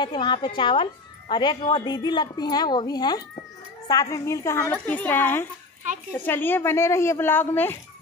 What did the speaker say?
थे वहाँ पे चावल, और एक वो दीदी लगती हैं वो भी हैं, साथ में मिलकर हम लोग पीस रहे हैं। तो चलिए बने रहिए ब्लॉग में।